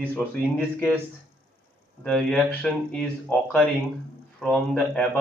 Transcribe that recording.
So in this case the reaction is occurring from the above.